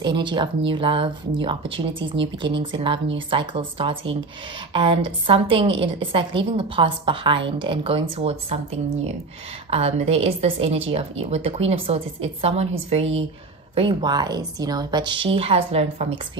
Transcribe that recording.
Energy of new love, new opportunities, new beginnings in love, new cycles starting, and something, it's like leaving the past behind and going towards something new. There is this energy of, with the Queen of Swords, it's someone who's very, very wise, you know, but she has learned from experience.